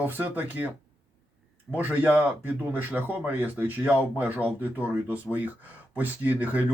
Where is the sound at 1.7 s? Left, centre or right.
Right.